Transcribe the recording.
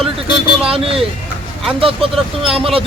Quality control आणि अंदाजपत्रक तुम्ही आम्हाला.